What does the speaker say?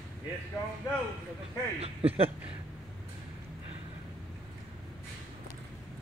It's gonna go, let me tell you.